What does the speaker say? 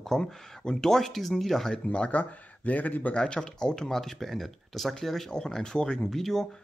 Bekommen. Und durch diesen Niederhaltenmarker wäre die Bereitschaft automatisch beendet. Das erkläre ich auch in einem vorigen Video.